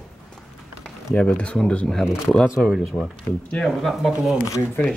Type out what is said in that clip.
Yeah, but this one doesn't have a pool. That's why we just were. Yeah, well, that model home's been finished.